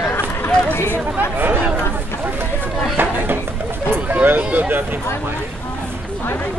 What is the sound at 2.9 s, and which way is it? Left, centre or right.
Music, right.